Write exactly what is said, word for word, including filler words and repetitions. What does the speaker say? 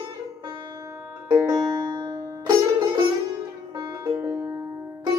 (no speech)